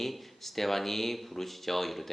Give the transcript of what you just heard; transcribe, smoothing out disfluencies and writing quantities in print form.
스데반이 부르짖어 이르되.